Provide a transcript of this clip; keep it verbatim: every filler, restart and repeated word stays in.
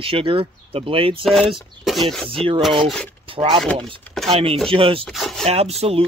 Sugar, the blade says it's zero problems. I mean, just absolute.